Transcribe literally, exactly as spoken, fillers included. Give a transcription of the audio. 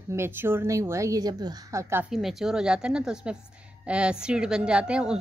Mature नहीं हुआ है। ये जब काफ़ी मेच्योर हो जाता है ना तो उसमें सीड बन जाते हैं।